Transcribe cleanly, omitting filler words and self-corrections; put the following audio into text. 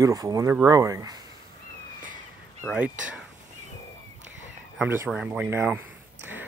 Beautiful when they're growing, right? I'm just rambling now.